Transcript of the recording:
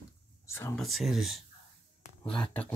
Serem banget serius. Ngeradak.